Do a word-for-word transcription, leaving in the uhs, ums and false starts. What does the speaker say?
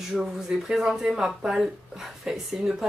Je vous ai présenté ma palette, enfin c'est une palette.